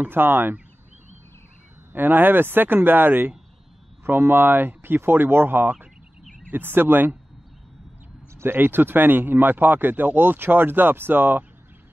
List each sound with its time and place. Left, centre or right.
0.0 s speech: right
1.9 s speech: right
8.4 s speech: right